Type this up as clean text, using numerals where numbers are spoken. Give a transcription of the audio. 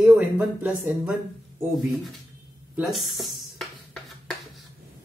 AON1 plus N1 OB plus.